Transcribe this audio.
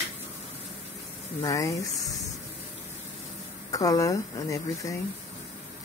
Nice color and everything.